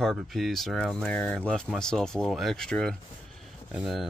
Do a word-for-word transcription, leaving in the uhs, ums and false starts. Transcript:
Carpet piece around there, left myself a little extra, and then